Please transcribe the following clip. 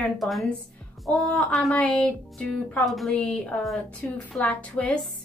Buns, or I might do probably two flat twists.